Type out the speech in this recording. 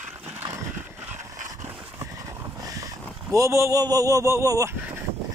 Во-во-во-во-во-во-во.